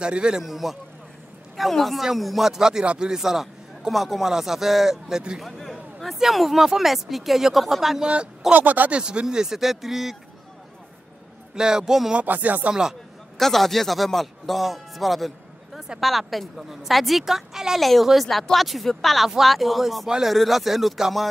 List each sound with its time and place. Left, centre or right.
0.0 s a man's voice: centre
0.4 s a man's voice: centre
5.6 s a sound: centre
6.1 s speech: centre
8.5 s speech: right
9.0 s a man's voice: centre
11.5 s a man's voice: centre
12.3 s speech: right
13.4 s speech: centre
20.1 s a man's voice: centre